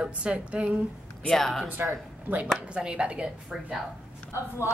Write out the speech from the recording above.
Stick thing. So you can start labeling, because I know you're about to get freaked out. A vlog.